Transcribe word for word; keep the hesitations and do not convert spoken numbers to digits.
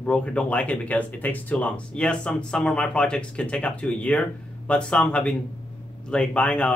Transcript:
Broker don't like it because it takes too long. Yes, some some of my projects can take up to a year, but some have been like buying a.